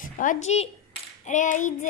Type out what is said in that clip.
Oggi realizzerò.